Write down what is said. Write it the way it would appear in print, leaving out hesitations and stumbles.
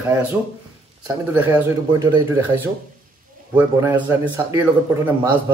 দেখাই আছোঁ, চাটনিটো দেখাই আছোঁ, এইটো পইণ্টতে এইটো দেখাইছোঁ। বৌয়ে বনাই আছে চাটনি। চাটনিৰ লগত প্ৰথমতে মাছ।